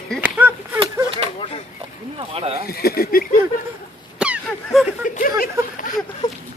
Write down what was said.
என்ன வாடா.